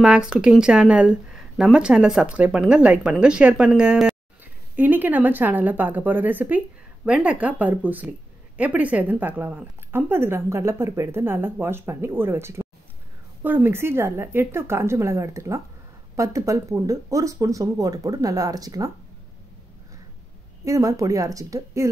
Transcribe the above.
Max cooking channel. நம்ம சேனலை subscribe பண்ணுங்கள், லைக் பண்ணுங்கள், ஷேர் பண்ணுங்கள். இன்றைக்கி நம்ம சேனலில் பார்க்க போகிற ரெசிபி வெண்டைக்காய் பருப்பு உசிலி எப்படி செய்யுதுன்னு பார்க்கலாம் வாங்க. 50 கிராம் கடலைப்பருப்பு எடுத்து நல்லா வாஷ் பண்ணி ஊற வச்சுக்கலாம். ஒரு மிக்சி ஜாரில் 8 காஞ்ச மிளகாய் எடுத்துக்கலாம். 10 பல் பூண்டு, ஒரு ஸ்பூன் சோம்பு பவுடர் போட்டு நல்லா அரைச்சிக்கலாம். இது மாதிரி பொடியை அரைச்சிக்கிட்டு இதில்